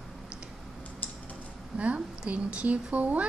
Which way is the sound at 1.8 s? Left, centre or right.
Right.